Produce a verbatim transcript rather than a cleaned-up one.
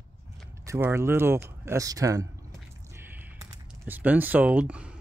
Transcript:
To our little S ten. It's been sold.